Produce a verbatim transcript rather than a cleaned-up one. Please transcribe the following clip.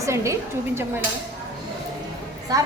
అండి, చూపించమ్మా ఇలా. సార్.